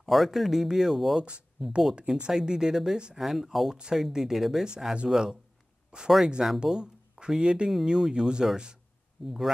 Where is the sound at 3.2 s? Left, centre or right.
Centre.